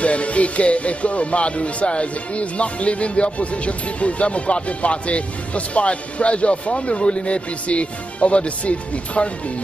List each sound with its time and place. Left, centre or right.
0.0 s speech: left